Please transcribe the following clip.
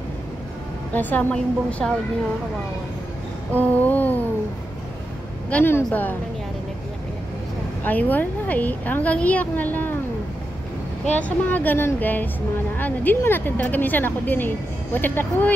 Kasama yung buong sahod niya. Kawawa. Oo. Ganun ba? Tapos, anong nangyari? Nag-iyak-iyak na siya. Ay, wala eh. Hanggang iyak na lang. Kaya sa mga ganun guys, mga na ano, din man natin talaga, minsan ako din eh. What if ako.